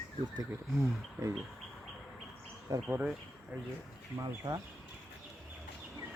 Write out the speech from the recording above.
দূর থেকে। এই যে তারপরে এই যে মালটা।